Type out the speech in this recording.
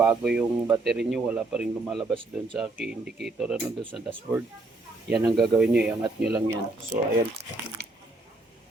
Bago yung battery nyo, wala pa rin lumalabas doon sa key indicator, ano, doon sa dashboard. Yan ang gagawin nyo, iangat nyo lang yan. So, ayan.